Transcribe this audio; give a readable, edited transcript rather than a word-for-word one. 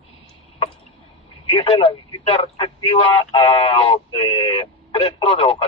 Hice la visita respectiva a Prestro de Boca.